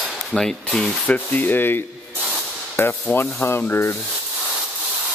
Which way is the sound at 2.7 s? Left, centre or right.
Left.